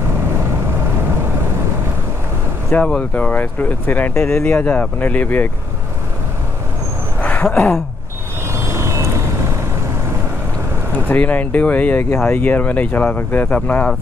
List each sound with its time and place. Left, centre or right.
2.7 s speech: centre
7.2 s a sound: centre
8.5 s vehicle: right
11.1 s speech: centre